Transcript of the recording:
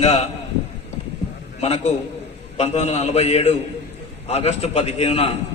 మనకు 1947 ఆగస్టు 15న.